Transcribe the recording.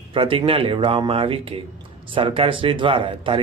પ્રતિજ્ઞા લેવડાવવામાં આવી કે સરકારશ્રી દ્વારા તારીખ.